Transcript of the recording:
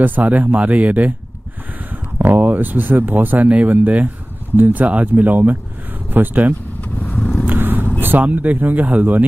सारे हमारे एरिया और इसमें से बहुत सारे नए बंदे हैं जिनसे आज मिला हूँ मैं फर्स्ट टाइम। सामने देख रहे होंगे हल्द्वानी।